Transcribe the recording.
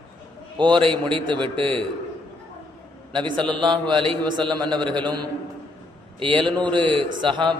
போரை முடித்துவிட்டு நபி ஸல்லல்லாஹு அலைஹி வஸல்லம் அன்னவர்களும் 700 சஹாபா.